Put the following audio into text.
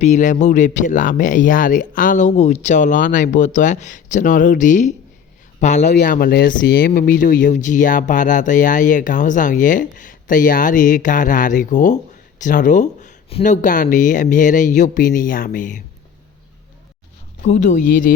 ပြေလည်မှုတွေဖြစ်လာမယ့်အရာတွေအားလုံးကိုကျော်လွှားနိုင်ဖို့အတွက်ကျွန်တော်တို့ဒီဘာလုပ်ရမလဲဆိုရင်မိမိတို့ယုံကြည်ရာဘာသာတရားရဲ့ခေါင်းဆောင်ရဲ့တရားတွေဂါထာတွေကိုကျွန်တော်တို့နှုတ်ကနေအမြဲတမ်းရွတ်ပေးနေရမယ်။ကုသိုလ်ရေးတွေ။